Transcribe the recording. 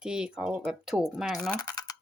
ที่เขาแบบถูกมากเนาะ